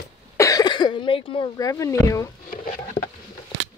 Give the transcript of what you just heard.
And make more revenue.